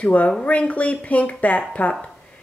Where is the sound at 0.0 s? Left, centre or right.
Left.